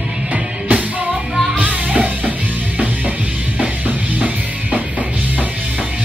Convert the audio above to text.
All right.